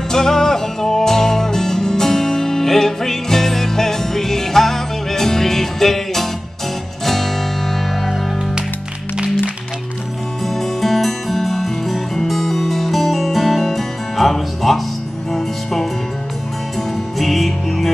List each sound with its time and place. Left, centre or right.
0.1 s music: centre
10.4 s music: centre
17.2 s music: centre